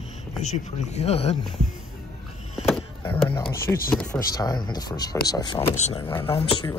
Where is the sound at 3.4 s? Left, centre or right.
Centre.